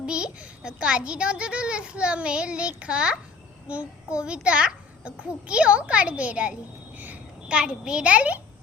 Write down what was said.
কাজী নজরুল ইসলামের লেখা কবিতা খুকি ও কাঠবেড়ালি। কাঠবেড়ালি।